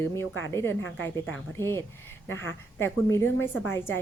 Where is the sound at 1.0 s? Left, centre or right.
Centre.